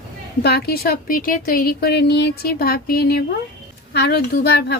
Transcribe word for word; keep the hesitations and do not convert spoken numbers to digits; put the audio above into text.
বাকি সব পিঠে তৈরি করে নিয়েছি, ভাপিয়ে নেব। আরও দুবার ভাপ।